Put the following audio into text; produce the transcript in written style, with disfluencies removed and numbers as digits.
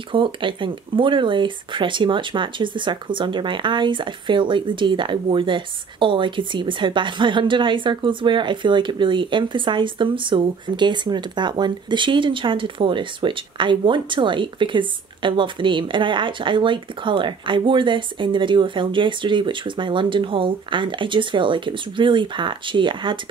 Peacock, I think more or less pretty much matches the circles under my eyes. I felt like the day that I wore this, all I could see was how bad my under eye circles were. I feel like it really emphasised them, so I'm getting rid of that one. The shade Enchanted Forest, which I want to like because I love the name and I like the colour. I wore this in the video I filmed yesterday, which was my London haul, and I just felt like it was really patchy. I had to